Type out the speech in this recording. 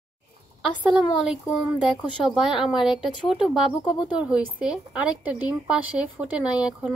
আসসালামু আলাইকুম। দেখো সবাই, আমার একটা ছোট বাবু কবুতর হইছে, আরেকটা ডিম পাশে ফোটে নাই এখনো।